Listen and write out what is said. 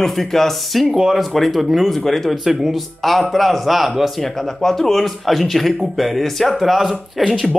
Fica 5 horas, 48 minutos e 48 segundos atrasado. Assim, a cada 4 anos a gente recupera esse atraso e a gente